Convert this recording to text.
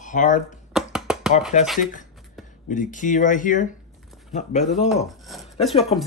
Hard plastic with the key right here. Not bad at all. Let's see what comes.